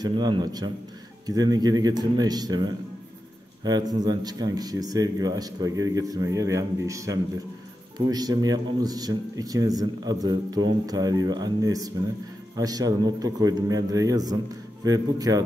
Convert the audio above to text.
İşlemini anlatacağım. Gideni geri getirme işlemi, hayatınızdan çıkan kişiyi sevgi ve aşkla geri getirmeye yarayan bir işlemdir. Bu işlemi yapmamız için ikinizin adı, doğum tarihi ve anne ismini aşağıda nokta koyduğum yerlere yazın ve bu kağıdı